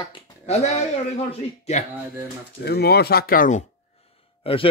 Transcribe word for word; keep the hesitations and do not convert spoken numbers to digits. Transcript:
Eller gjør det kanskje ikke. Nei, det er mest Vi må sjekke her nå. Her ser.